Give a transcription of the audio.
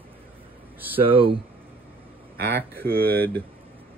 So I could